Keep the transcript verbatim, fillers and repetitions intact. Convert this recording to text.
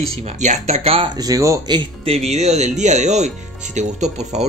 Y hasta acá llegó este video del día de hoy. Si te gustó, por favor,